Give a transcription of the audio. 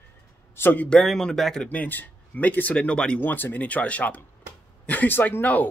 So you bury him on the back of the bench, make it so that nobody wants him, and then try to shop him. It's like, no.